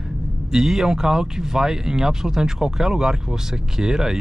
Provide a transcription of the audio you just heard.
E é um carro que vai em absolutamente qualquer lugar que você queira ir.